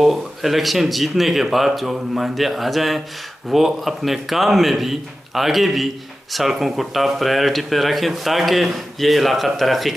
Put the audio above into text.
Election जीतने के बाद जो नुमाइंदे आ जाएं, वो अपने काम में भी आगे भी सड़कों को टॉप प्रायोरिटी पे रखें, ताकि ये इलाका तरक्की।